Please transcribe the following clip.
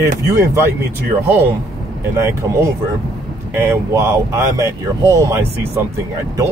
If you invite me to your home and I come over, and while I'm at your home, I see something I don't